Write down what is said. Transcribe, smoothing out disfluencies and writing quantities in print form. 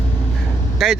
ใกล้